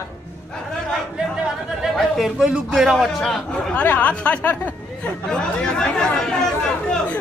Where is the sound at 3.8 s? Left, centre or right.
Centre.